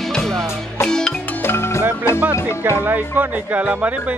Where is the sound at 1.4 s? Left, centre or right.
Left.